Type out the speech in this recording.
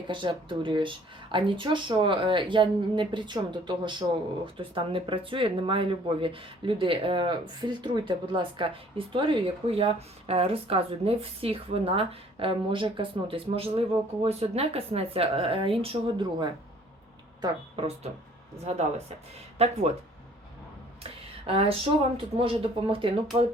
Каже, обдурюєш. А нічого, що я не при чому до того, що хтось там не працює, немає любові. Люди, фільтруйте, будь ласка, історію, яку я розказую. Не всіх вона може коснутись. Можливо, когось одне коснеться, а іншого друге. Так, просто згадалося. Так от. Що вам тут може допомогти? Ну,